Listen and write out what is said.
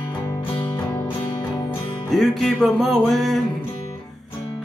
You keep a mowing.